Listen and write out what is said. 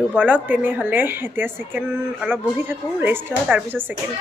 বলক তেনেহ'লে এতিয়া ছেকেণ্ড অলপ বহি থাকোঁ, ৰেষ্ট লওঁ, তাৰপিছত ছেকেণ্ড।